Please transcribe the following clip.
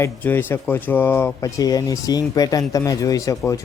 જોઈ શકો છો, પછી એની સિંગ પેટર્ન તમે જોઈ શકો છો.